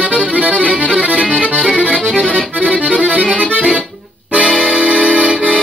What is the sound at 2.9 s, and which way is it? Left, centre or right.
Accordion, right.